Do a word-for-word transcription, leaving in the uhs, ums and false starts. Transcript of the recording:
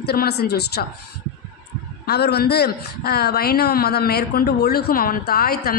திருமணம் செஞ்சு வச்சிட்டா. அவர் வந்து வைணவ மதம் மேற்கொண்டு ஒழுகும் அவன் தாய் தந்தை.